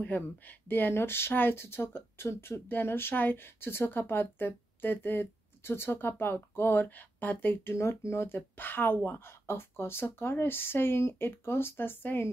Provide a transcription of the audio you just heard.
Him. They are not shy to talk they are not shy to talk about to talk about God, but they do not know the power of God. So God is saying it goes the same.